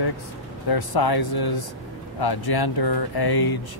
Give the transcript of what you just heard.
Their sizes, gender, age.